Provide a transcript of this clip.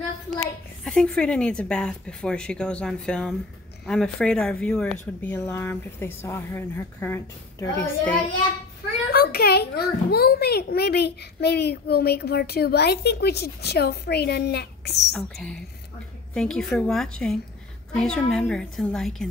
Enough likes. I think Frida needs a bath before she goes on film. I'm afraid our viewers would be alarmed if they saw her in her current dirty state. Yeah. Okay, maybe we'll make a part two, but I think we should show Frida next. Okay. Thank you for watching. Please remember to like and